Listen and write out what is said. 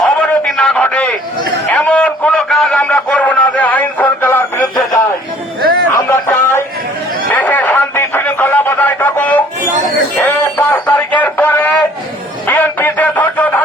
অবনতি না ঘটে এমন কোন কাজ আমরা করব না যে আইন শৃঙ্খলার বিরুদ্ধে যায়। আমরা চাই দেশের শান্তি শৃঙ্খলা বজায় থাকুক। এই 5 তারিখের পরে বিএনপিতে ধৈর্য।